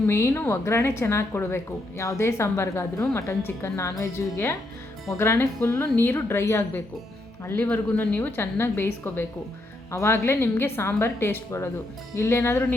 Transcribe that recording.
Main ಒಗ್ಗರಣೆ ಚೆನ್ನಾಗಿ ಕೊಡಬೇಕು. ಯಾವುದೇ ಸಾಂಬಾರಿಗಾದರೂ, mutton, chicken, non ವೆಜ್ಜಿಗೆ ಒಗ್ಗರಣೆ ಫುಲ್ಲು ನೀರು ಡ್ರೈ ಆಗಬೇಕು. ಅಲ್ಲಿವರೆಗೂ ನೀವು ಚೆನ್ನಾಗಿ ಬೇಯಿಸ್ಕೋಬೇಕು. ಆವಾಗಲೇ ನಿಮಗೆ ಸಾಂಬಾರು ಟೇಸ್ಟ್ ಬರೋದು. ಇಲ್ಲೇನಾದರೂ.